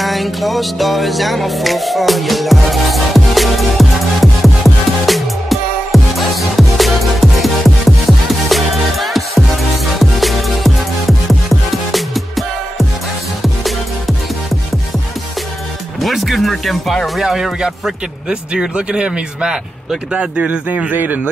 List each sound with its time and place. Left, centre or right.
0.0 s music: centre
16.0 s music: centre
17.2 s speech: centre
18.3 s speech: right
20.9 s speech: right